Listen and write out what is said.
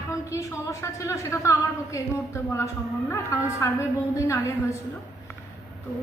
এখন কি সমস্যা ছিল সেটা তো আমার পক্ষে এই মুহূর্তে বলা সম্ভব না, কারণ সার্ভে বহুদিন আগে হয়েছিল। তো।